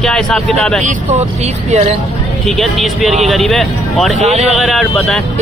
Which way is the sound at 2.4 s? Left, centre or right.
Centre.